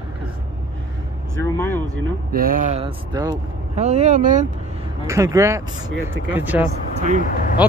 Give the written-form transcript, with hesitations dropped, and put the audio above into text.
'Cause 0 miles, you know? Yeah, that's dope. Hell yeah, man. Congrats. We got to take off. Good job. Time.